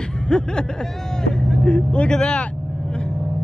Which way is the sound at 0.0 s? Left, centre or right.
Left.